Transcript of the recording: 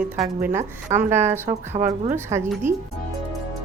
থাকবে না। আমরা সব খাবারগুলো সাজিয়ে দিই।